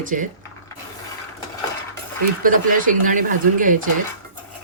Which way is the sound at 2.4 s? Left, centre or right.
Right.